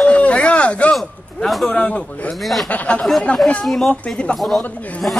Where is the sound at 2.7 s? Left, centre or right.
Centre.